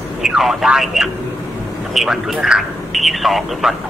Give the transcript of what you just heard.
วิเคราะห์ได้เนี่ย มีวันพฤหัสที่2หรือวัน